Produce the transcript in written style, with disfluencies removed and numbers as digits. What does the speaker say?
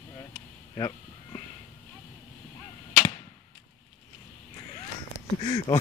Yep.